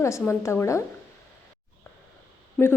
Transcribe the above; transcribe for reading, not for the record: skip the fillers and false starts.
రసం అంతా కూడా. మీకు.